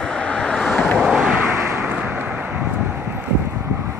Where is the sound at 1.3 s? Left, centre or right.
Right.